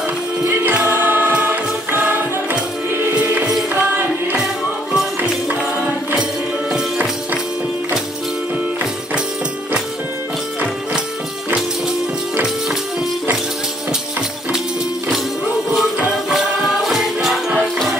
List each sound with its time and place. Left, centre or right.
0.5 s choir: right
1.3 s music: right
2.9 s music: right
3.2 s music: right
3.9 s music: right
4.9 s music: centre
16.3 s music: centre